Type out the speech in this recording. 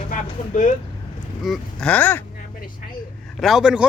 บ้านเป็นคนเบิก ฮะ ทำงานไม่ได้ใช้ เราเป็นคน